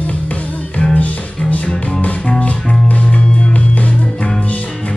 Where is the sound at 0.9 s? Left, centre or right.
Left.